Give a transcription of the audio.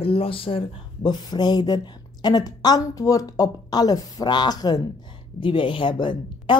Verlosser, bevrijder en het antwoord op alle vragen die wij hebben.